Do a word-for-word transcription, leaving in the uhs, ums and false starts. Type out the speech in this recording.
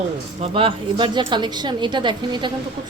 বাবা, এবার যা কালেকশন, এটা দেখেন, এটা কিন্তু খুব।